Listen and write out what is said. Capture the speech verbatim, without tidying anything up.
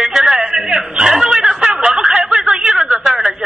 现在全是为这事儿，我们开会正议论这事儿呢。现。